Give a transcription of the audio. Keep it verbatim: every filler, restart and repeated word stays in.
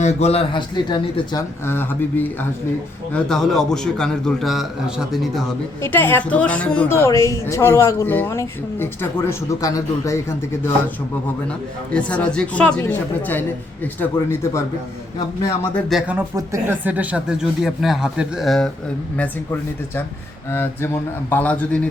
গলার হাসলিটা নিতে চান, আহ, হাবিবি হাসলি, আহ, তাহলে অবশ্যই কানের দুলটা আহ, সাথে নিতে হবে। এটা এত শুধু কানের দুলটা, সুন্দর, এই ঝরোয়াগুলো অনেক সুন্দর। এক্সট্রা করে শুধু কানের দুলটা এখান থেকে দেওয়া সম্ভব হবে না। এছাড়া যে কোনো জিনিস সবই নিতে আপনি চাইলে এক্সট্রা করে নিতে পারবেন। আপনি আমাদের দেখানো প্রত্যেকটা সেটের সাথে যদি আপনি হাতের ম্যাচিং করে নিতে চান, আহ, যেমন বালা যদি নিতে।